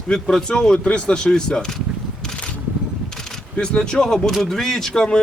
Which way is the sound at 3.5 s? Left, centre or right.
Left.